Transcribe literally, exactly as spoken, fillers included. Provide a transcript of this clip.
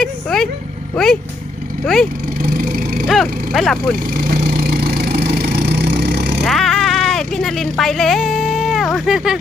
อุ้ยอุ้ย อุ้ย เออไปละพุ่น ได้พี่นรินทร์ไปแล้ว